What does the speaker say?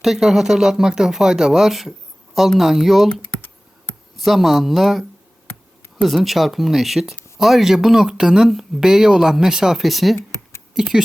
Tekrar hatırlatmakta fayda var. Alınan yol zamanla hızın çarpımına eşit. Ayrıca bu noktanın B'ye olan mesafesi 200.